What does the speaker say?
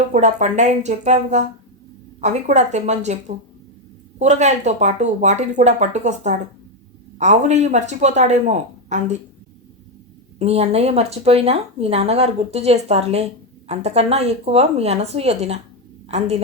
కూడా పండాయని చెప్పావుగా, అవి కూడా తెమ్మని చెప్పు. కూరగాయలతో పాటు వాటిని కూడా పట్టుకొస్తాడు. ఆవు నెయ్యి మర్చిపోతాడేమో అంది. మీ అన్నయ్య మర్చిపోయినా మీ నాన్నగారు గుర్తు చేస్తారులే, అంతకన్నా ఎక్కువ మీ అనసూయ దిన అంది.